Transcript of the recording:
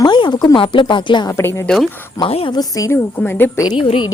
மாயாவுக்கும் மாப்பிள்ளை பார்க்கலாம் அப்படின்னதும் மாயாவும் சீனுவுக்கும் வந்து பெரிய ஒரு இடி.